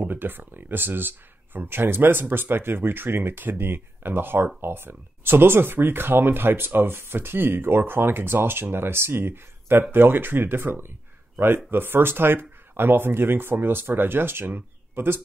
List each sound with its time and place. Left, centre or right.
0.0 s speech: right